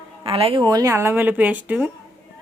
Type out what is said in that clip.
అలాగే ఓన్లీ అల్లం వెల్లుల్లి పేస్టు.